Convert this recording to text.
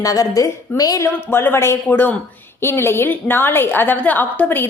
நகர்ந்து மேலும் வலுவடையக்கூடும். இந்நிலையில் நாளை, அதாவது அக்டோபர்